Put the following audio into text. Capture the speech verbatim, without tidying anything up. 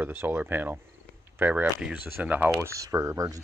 The solar panel. If I ever have to use this in the house for emergency.